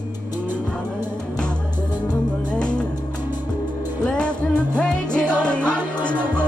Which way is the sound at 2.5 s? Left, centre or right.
Centre.